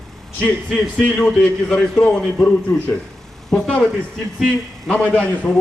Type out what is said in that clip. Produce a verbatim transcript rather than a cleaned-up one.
Чи ці всі люди, які зареєстровані, беруть участь. Поставити стільці на Майдані Свободи.